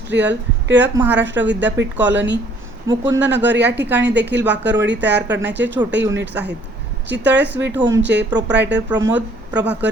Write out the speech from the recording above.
टिळक महाराष्ट्र विद्यापीठ कॉलनी, मुकुंदनगर या ठिकाणी देखील बाकरवडी तयार करण्याचे छोटे युनिट्स आहेत. Chitale sweet होमचे proprietor Pramod Prabhakar.